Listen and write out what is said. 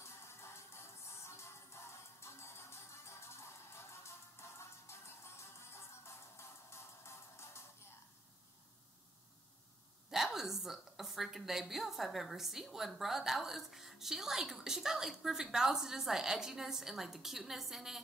That was a freaking debut if I've ever seen one, bro. That was, she got like the perfect balance of just like edginess and like the cuteness in it.